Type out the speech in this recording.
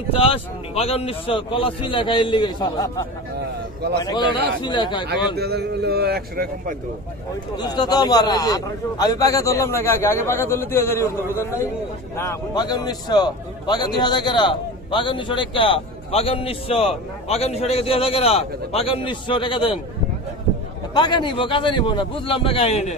50 বাগান 1900 কলা সুই লেখা এর লিগে কলাটা সুই লেখা 100 টাকা কম পাইতো। দুষ্টা তো আমার, এই যে আমি পাকা ধরলাম না, আগে আগে পাকা ধরলে 2000 উঠতো, বুঝেন নাই? পাকা 1900, পাকা 2000 কেরা, পাকা 1900 টাকা, পাকা 1900, পাকা 1900 টাকা, 2000 কেরা, পাকা 1900 টাকা দেন। পাকা নিবো, কাঁচা নিবো না, বুঝলাম না কাহিনীটা।